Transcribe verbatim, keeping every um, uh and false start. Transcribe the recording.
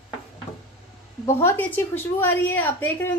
बहुत ही अच्छी खुशबू आ रही है, आप देख रहे होंगे।